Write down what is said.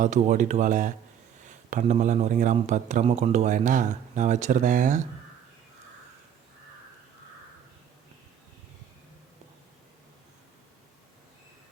பார்த்து ஓட்டிட்டு வாழ. பண்டமெல்லாம் நொறுங்கிறாமல் பத்திரமா கொண்டு வா. என்ன நான் வச்சிருந்தேன்.